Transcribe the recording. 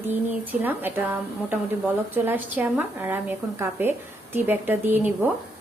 দিয়ে নিয়েছিলাম, এটা মোটামুটি বলক চলে আসছে আমার। আর আমি এখন কাপে টি ব্যাগটা দিয়ে নিব।